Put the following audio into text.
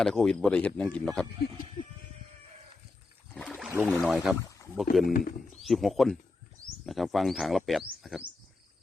แต่โควิดบ่ได้เฮ็ดหยังกินหรอกครับ ลงหน่อยๆครับบ่เกิน16คน นะครับ ฟังขางละ8นะครับ